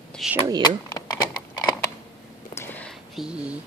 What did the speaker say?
To show you the